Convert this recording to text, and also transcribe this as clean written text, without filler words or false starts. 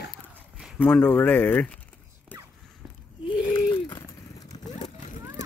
One over there.